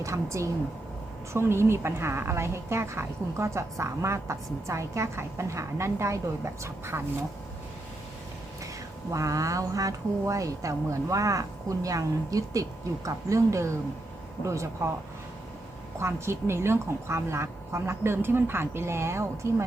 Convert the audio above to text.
ทำจริง ช่วงนี้มีปัญหาอะไรให้แก้ไข คุณก็จะสามารถตัดสินใจแก้ไขปัญหานั่นได้โดยแบบฉับพลันเนาะ ว้าวห้าถ้วย แต่เหมือนว่าคุณยังยึดติดอยู่กับเรื่องเดิม โดยเฉพาะ ความคิดในเรื่องของความรัก ความรักเดิมที่มันผ่านไปแล้วที่มัน